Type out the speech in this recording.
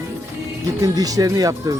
Gittin dişlerini yaptırdın.